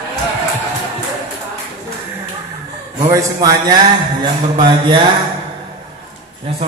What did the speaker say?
Bapak semuanya yang berbahagia, yang.